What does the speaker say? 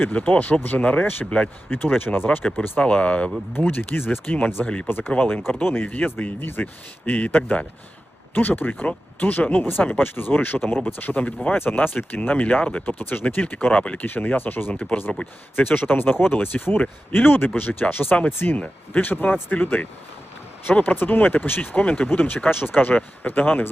Для того, щоб вже нарешті, блядь, і Туреччина з Рашкою перестала будь-які зв'язки мати взагалі, позакривала їм кордони, і в'їзди, і візи, і так далі. Дуже прикро, дуже, ну, ви самі бачите згори, що там робиться, що там відбувається, наслідки на мільярди. Тобто це ж не тільки корабль, який ще не ясно, що з ним тепер зробити. Це все, що там знаходилось, і фури, і люди без життя, що саме цінне. Більше 12 людей. Що ви про це думаєте? Пишіть в коменти, будемо чекати, що скаже Ердоган і.